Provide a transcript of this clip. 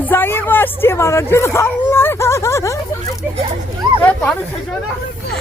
যাইব আসছে মারার জন্য। আল্লাহ। পানি শেষ হয় না।